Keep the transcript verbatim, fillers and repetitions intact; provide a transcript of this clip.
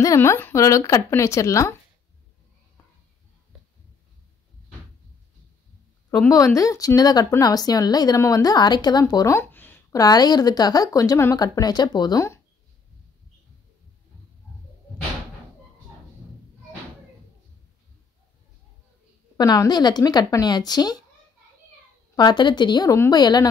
வந்து நம்ம ஓரளவுக்கு கட் பண்ணி வச்சிடலாம். ரொம்ப வந்து சின்னதாக கட் பண்ண அவசியம் இல்லை. இதை நம்ம வந்து அரைக்க தான் போகிறோம். ஒரு அரைக்கிறதுக்காக கொஞ்சம் நம்ம கட் பண்ணி வச்சா போதும். இப்போ நான் வந்து எல்லாத்தையுமே கட் பண்ணியாச்சு. பார்த்தாலே தெரியும் ரொம்ப இலை.